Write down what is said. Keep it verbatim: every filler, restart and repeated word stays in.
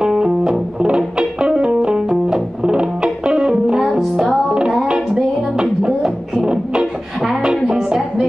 The man stole has been good looking, and he's got me.